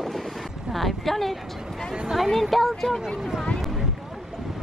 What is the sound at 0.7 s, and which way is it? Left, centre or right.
A woman's voice, centre.